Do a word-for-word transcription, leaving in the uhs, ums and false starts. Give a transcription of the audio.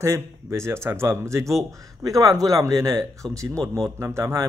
Thêm về sản phẩm, dịch vụ, quý vị các bạn vui lòng liên hệ không chín một một năm tám hai.